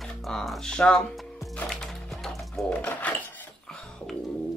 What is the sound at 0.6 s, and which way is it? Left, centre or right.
Speech, centre.